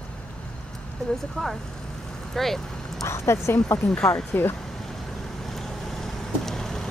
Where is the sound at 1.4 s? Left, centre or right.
Centre.